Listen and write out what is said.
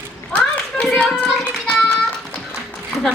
와, 축하드려요. 축하드립니다.